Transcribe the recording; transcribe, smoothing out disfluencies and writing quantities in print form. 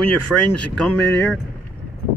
And your friends come in here.